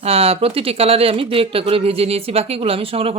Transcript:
প্রতিটি কালারে আমি দু একটা করে ভেজে নিয়েছি, বাকিগুলো আমি সংরক্ষণ।